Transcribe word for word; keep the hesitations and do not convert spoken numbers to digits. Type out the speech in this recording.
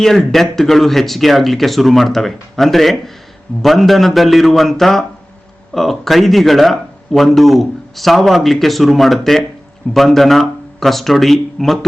ಡೆತ್ಗಳು ಹೆಚ್ಚಿಗೆ ಆಗಲಿಕ್ಕೆ ಶುರು ಮಾಡ್ತವೆ. ಅಂದರೆ ಬಂಧನದಲ್ಲಿರುವಂಥ ಆ, ಕೈದಿಗಳ ಒಂದು ಸಾವಾಗಲಿಕ್ಕೆ ಶುರು ಮಾಡುತ್ತೆ. ಬಂಧನ, ಕಸ್ಟಡಿ ಮತ್ತು.